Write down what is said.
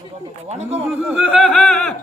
வணக்கம் வணக்கம்.